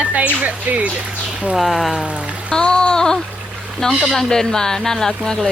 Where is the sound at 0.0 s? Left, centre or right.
Right.